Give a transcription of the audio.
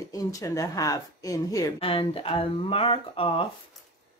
Inch and a half in here, and I'll mark off.